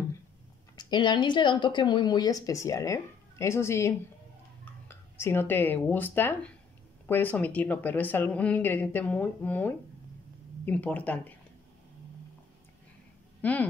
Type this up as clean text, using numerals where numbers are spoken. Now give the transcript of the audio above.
El anís le da un toque muy, muy especial, ¿eh? Eso sí, si no te gusta, puedes omitirlo, pero es un ingrediente muy, muy importante.